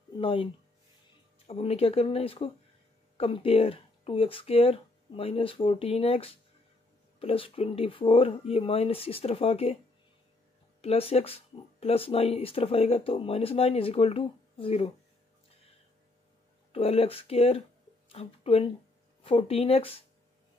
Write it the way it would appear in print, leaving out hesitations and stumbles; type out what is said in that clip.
9। अब हमने क्या करना है, इसको compare 2x square minus 14x plus 24, ये माइनस इस तरफ आके plus x plus 9 इस तरफ आएगा तो minus 9 is equal to 0। 12x square, अब 14x।